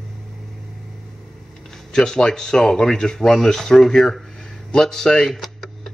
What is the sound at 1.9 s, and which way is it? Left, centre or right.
A man's voice, centre.